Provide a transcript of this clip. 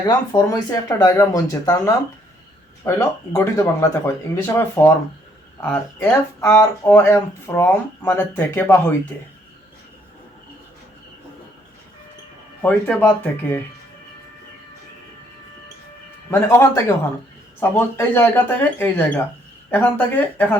Diagram form হয়েছে একটা diagram বনছে, তার নাম হইল গঠিত, বাংলাতে কয়, ইংলিশে কয় ফর্ম। আর FROM from মানে থেকে বা হইতে, হইতে বা থেকে, মানে ওখান থেকে ওখান। সাপোজ এই জায়গা থেকে এই জায়গা, এখান থেকে এখান।